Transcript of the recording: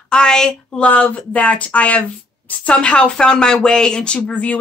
I love that I have somehow found my way into reviewing.